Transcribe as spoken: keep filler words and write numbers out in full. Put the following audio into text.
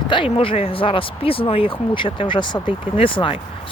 Та й може зараз пізно їх мучити вже садити, не знаю.